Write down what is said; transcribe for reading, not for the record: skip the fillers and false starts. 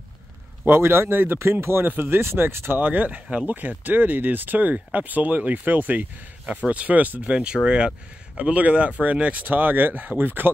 Well, we don't need the pinpointer for this next target. Look how dirty it is too. Absolutely filthy for its first adventure out. But look at that for our next target. We've got